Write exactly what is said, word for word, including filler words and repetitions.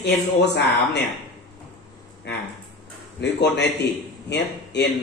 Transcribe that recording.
เอ็น โอ สาม เนี่ย อ่า หรือกรดไนตริก เอช เอ็น